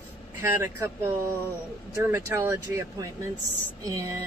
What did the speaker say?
Had a couple dermatology appointments and